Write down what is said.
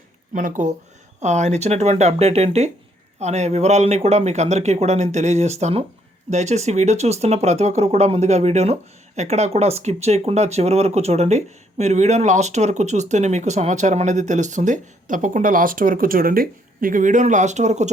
మనకు ఆయన ఇచ్చినటువంటి అప్డేట్ ఏంటి అనే వివరాలని కూడా మీకు అందరికీ కూడా నేను తెలియజేస్తాను. దయచేసి వీడియో చూస్తున్న ప్రతి ఒక్కరు కూడా ముందుగా వీడియోను ఎక్కడా కూడా స్కిప్ చేయకుండా చివరి వరకు చూడండి. మీరు వీడియోను లాస్ట్ వరకు చూస్తేనే మీకు సమాచారం అనేది తెలుస్తుంది. తప్పకుండా లాస్ట్ వరకు చూడండి. మీకు వీడియోను లాస్ట్ వరకు.